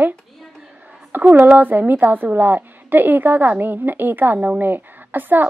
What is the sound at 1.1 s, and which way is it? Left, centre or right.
A woman's voice, right.